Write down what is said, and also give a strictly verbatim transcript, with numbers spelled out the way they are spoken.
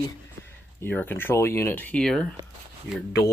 Your control unit here, your door.